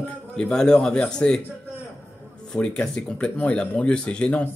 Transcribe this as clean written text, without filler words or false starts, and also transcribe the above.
Les valeurs inversées, faut les casser complètement et la banlieue, c'est gênant.